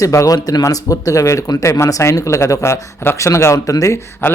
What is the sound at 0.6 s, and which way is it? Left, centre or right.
Speech, left.